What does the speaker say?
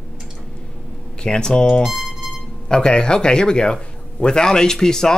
Cancel. Okay, here we go. Without HPSawg,